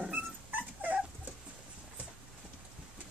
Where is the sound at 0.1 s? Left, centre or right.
Right.